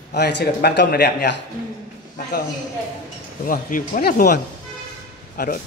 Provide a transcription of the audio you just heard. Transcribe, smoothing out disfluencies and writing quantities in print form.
Đây, trên được ban công này đẹp nhỉ? Ban công. Đúng rồi, view quá đẹp luôn. Ở độ.